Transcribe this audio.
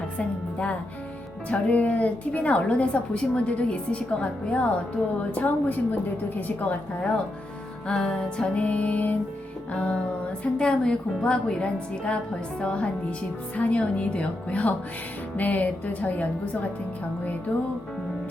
박상입니다. 저를 TV나 언론에서 보신 분들도 있으실 것 같고요. 또 처음 보신 분들도 계실 것 같아요. 저는 상담을 공부하고 일한 지가 벌써 한 24년이 되었고요. 네, 또 저희 연구소 같은 경우에도